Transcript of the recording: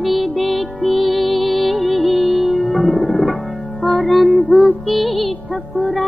देखी और अंधों की ठकुराई।